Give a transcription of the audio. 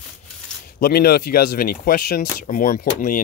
Let me know if you guys have any questions, or more importantly,